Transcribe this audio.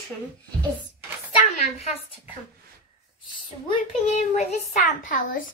Is Sandman has to come swooping in with his sand powers.